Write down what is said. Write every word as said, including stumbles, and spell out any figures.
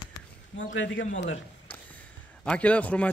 Mol qo'yadigan mollar. Akalar, hurmatli.